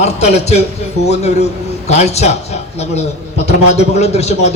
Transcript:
ആർത്തലച്ച് പോകുന്ന ഒരു കാഴ്ച നമ്മൾ പത്രമാധ്യമങ്ങളും ദൃശ്യമാധ്യമങ്ങളും.